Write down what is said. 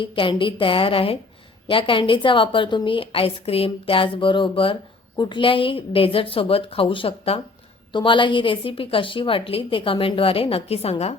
Candy तयार आहे. या कँडीचा वापर तुम्ही आईस्क्रीम त्याचबरोबर कुठल्याही डेझर्टसोबत खाऊ शकता. तुम्हाला ही रेसिपी कशी वाटली ते कमेंटद्वारे नक्की सांगा.